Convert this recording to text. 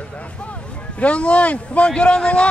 Get on the line. Come on, get on the line.